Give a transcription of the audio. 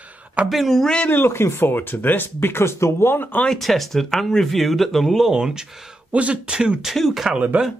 I've been really looking forward to this because the one I tested and reviewed at the launch was a 2.2 caliber.